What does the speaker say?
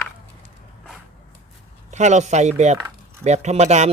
ถ้าเราใส่แบบธรรมดา